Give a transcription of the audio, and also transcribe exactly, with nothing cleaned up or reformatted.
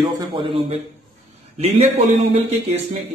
Of a polynomial. Linear polynomial के case में।